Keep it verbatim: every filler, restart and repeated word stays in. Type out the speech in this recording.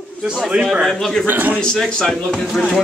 Just sleeper. I'm looking for twenty-six, I'm looking for twenty.